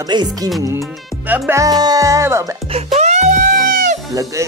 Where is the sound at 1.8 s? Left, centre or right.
Right.